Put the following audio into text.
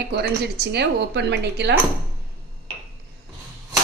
குறைஞ்சிடுச்சுங்க. Open பண்ணிக்கலாம்.